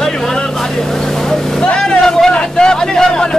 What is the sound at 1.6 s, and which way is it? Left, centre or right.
Speech, centre.